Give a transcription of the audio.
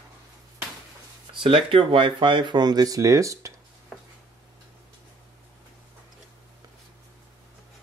Select your Wi-Fi from this list.